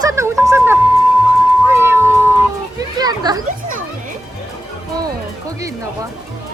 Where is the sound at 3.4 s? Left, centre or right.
Right.